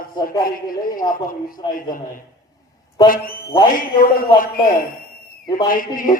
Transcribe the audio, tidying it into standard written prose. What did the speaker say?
सहकार्य केलं, हे आपण विसरायचं नाही. पण वाईट एवढंच वाटलं, मी माहिती.